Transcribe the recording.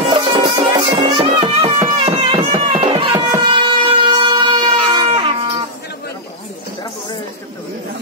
(no speech)